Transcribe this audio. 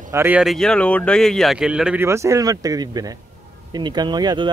හරි හරි කියලා ලෝඩ් වගේ ගියා. කෙල්ලට පිටිපස්සේ හෙල්මට් එක තිබ්බේ නෑ. ඉතින් නිකන් වගේ අත.